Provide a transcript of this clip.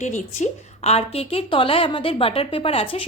নিচ্ছি। আর কেকের তলায় আমাদের বাটার পেপার আছে।